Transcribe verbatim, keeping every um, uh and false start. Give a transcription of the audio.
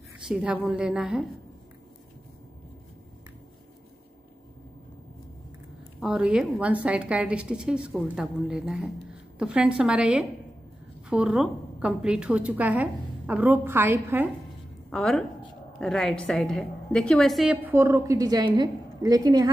सीधा बुन लेना है और ये वन साइड का एड स्टिच है, इसको उल्टा बुन लेना है। तो फ्रेंड्स हमारा ये four row complete हो चुका है। अब रो फाइव है और राइट साइड है। देखिए वैसे ये फोर रो की डिजाइन है, लेकिन यहाँ।